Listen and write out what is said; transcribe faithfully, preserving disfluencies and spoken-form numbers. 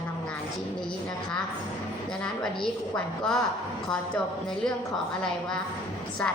ทำงานชิ้นนี้นะคะ ดังนั้นวันนี้ครูขวัญก็ขอจบในเรื่องของอะไรวะสัตว์